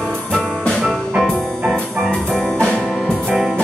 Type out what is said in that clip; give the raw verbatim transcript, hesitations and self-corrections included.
(no speech)